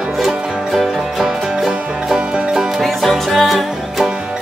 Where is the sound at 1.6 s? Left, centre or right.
Centre.